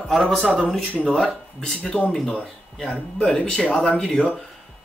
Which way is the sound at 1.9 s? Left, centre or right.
Left.